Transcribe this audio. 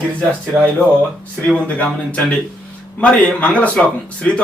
గిరిజాశ్చిరాయిలో శ్రీ ఉంది, గమనించండి. మరి మంగళ శ్లోకం శ్రీతో.